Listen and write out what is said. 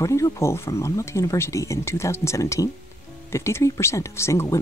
According to a poll from Monmouth University in 2017, 53% of single women.